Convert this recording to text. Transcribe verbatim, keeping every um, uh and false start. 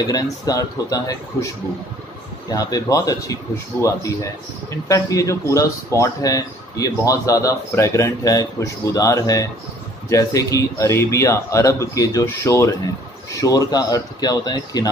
Fragrance का अर्थ होता है खुशबू। यहाँ पे बहुत अच्छी खुशबू आती है। इनफैक्ट ये जो पूरा स्पॉट है ये बहुत ज़्यादा फ्रेगरेंट है, खुशबूदार है। जैसे कि अरेबिया, अरब के जो शोर हैं, शोर का अर्थ क्या होता है? किनारा।